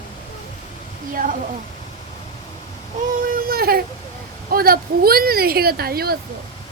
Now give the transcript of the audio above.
귀여워. 어, 정말. 나 보고 있는데 얘가 달려왔어.